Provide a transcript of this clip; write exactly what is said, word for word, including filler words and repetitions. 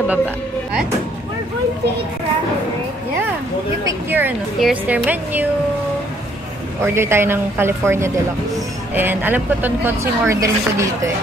Baba. What? We're going to eat ramen, right? Yeah. You pick your ano. Here's their menu. Order tayo ng California Deluxe. And alam ko tonkotsu yung orderin ko dito eh.